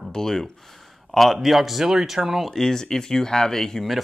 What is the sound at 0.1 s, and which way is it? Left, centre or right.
Speech, centre.